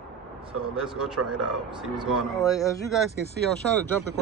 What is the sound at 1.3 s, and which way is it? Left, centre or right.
Speech, centre.